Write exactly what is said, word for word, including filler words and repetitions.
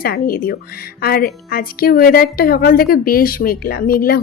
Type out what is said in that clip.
জানিয়ে দিও। আর আজকের ওয়েদারটা সকাল থেকে বেশ মেঘলা মেঘলা।